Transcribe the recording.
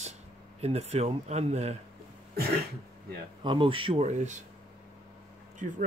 In the film and there. Yeah. I'm most sure it is. Do you